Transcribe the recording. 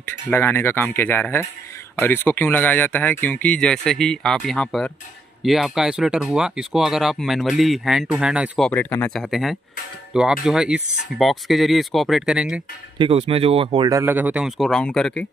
लगाने का काम किया जा रहा है। और इसको क्यों लगाया जाता है, क्योंकि जैसे ही आप यहाँ पर ये आपका आइसोलेटर हुआ, इसको अगर आप manually hand to hand इसको ऑपरेट करना चाहते हैं तो आप जो है इस बॉक्स के ज़रिए इसको ऑपरेट करेंगे, ठीक है। उसमें जो होल्डर लगे होते हैं उसको राउंड करके।